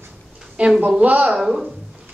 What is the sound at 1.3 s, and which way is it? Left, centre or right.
Speech, centre.